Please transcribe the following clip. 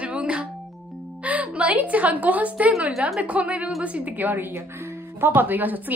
自分が毎日反抗してんのになんでこんなに運動神経悪いんや。パパと行きましょう。次。